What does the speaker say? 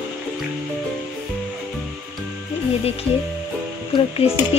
ये देखिए पूरा क्रिस्पी।